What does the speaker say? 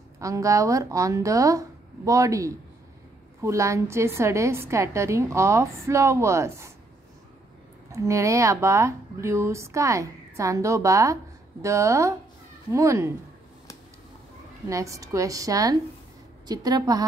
अंगावर, on the body. फुलांचे सडे, scattering of flowers. निळे आभाळ, blue sky. Chandoba, the moon. Next question. चित्र पहा.